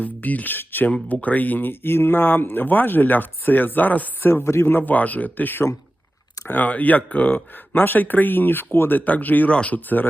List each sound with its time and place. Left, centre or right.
0.0 s speech: left
1.0 s speech: left
9.0 s speech: left
9.5 s speech: left
9.7 s speech: left